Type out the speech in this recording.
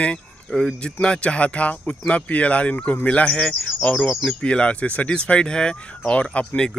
जितना चाहा था उतना PLR इनको मिला है और वो अपने PLR से सेटिस्फाइड है और अपने।